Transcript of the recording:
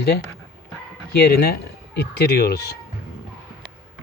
Yerine ittiriyoruz.